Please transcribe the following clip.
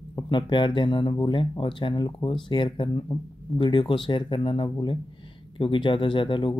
अपना प्यार देना ना भूलें और चैनल को शेयर करना, वीडियो को शेयर करना ना भूलें, क्योंकि ज़्यादा से ज़्यादा लोग।